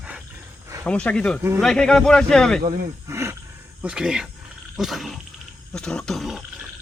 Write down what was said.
সমস্যা কি তোর? তোরা এখানে কেন পড়ে আসছিস এভাবে? গোস্ত খাবো, গোস্ত খাবো, গোস্ত রক্ত খাবো।